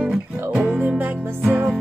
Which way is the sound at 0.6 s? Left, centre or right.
Right.